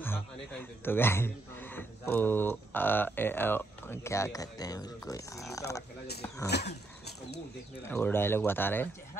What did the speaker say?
तो गाइस वो क्या कहते हैं उसको यार, हाँ वो डायलॉग बता रहे हैं।